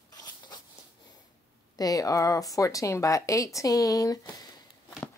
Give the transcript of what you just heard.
They are 14 by 18.